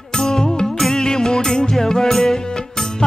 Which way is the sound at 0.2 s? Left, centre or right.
Centre.